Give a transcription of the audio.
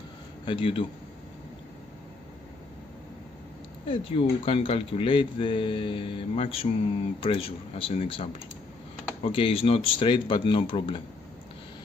And you do. And you can calculate the maximum pressure as an example. Okay, it's not straight, but no problem.